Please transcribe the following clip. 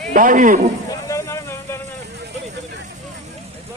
বাহির।